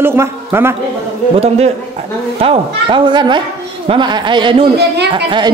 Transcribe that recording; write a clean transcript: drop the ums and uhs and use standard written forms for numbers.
ລຸກມາ ມາ ມາ ບໍ່ຕ້ອງດື້. ເຕົ້າ ເຕົ້າຄືກັນໄປ ມາ ມາ ໄອ້ນູນ ໄອ້